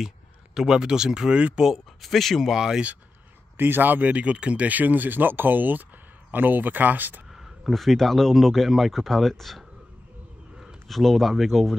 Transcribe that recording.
The weather does improve, but fishing wise, these are really good conditions. It's not cold and overcast. I'm going to feed that little nugget and micropellets. Just lower that rig over